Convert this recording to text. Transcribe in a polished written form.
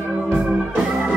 (no speech)